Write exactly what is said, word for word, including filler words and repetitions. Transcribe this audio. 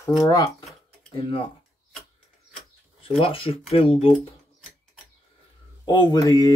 Crap in that. So that's just build up over the years.